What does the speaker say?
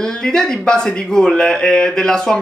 L'idea di base di Ghoul e della sua